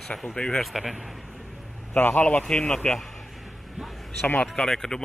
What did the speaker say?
Tultiin yhdestä, niin täällä halvat hinnat ja samat kaljat.